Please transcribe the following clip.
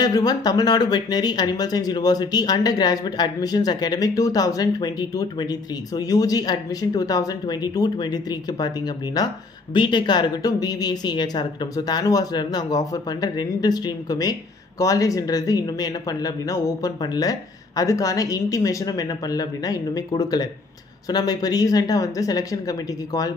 Everyone, Tamil Nadu Veterinary Animal Science University Undergraduate Admissions Academic 2022-23. So UG admission 2022-23க்கு பார்த்தீங்க அப்படின்னா பிடெக்காக இருக்கட்டும், பிவிஎஸ்சிஹெச்ஆக இருக்கட்டும், so தானுவாஸ்லேருந்து அவங்க ஆஃபர் பண்ணுற ரெண்டு ஸ்ட்ரீமுக்குமே காலேஜ்ன்றது இன்னுமே என்ன பண்ணல அப்படின்னா ஓப்பன் பண்ணல. அதுக்கான இன்டிமேஷனும் என்ன பண்ணல அப்படின்னா இன்னுமே கொடுக்கல. ஸோ நம்ம இப்போ ரீசெண்டாக வந்து செலெக்ஷன் கமிட்டிக்கு கால்